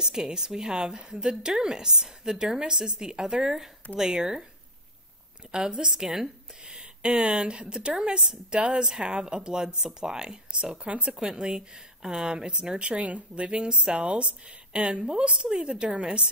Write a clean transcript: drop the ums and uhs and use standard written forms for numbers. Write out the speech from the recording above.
This case, we have the dermis. The dermis is the other layer of the skin, and the dermis does have a blood supply. So consequently, it's nurturing living cells, and mostly the dermis